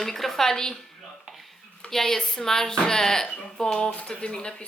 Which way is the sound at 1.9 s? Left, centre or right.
Centre.